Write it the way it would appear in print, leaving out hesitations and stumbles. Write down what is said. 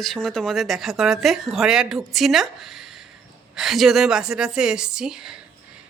সঙ্গে তোমাদের দেখা করাতে। ঘরে আর ঢুকছি না, যেহেতু আমি বাসে টাসে এসছি।